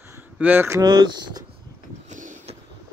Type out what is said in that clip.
They're closed.